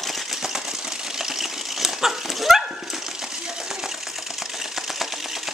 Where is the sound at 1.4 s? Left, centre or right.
Centre.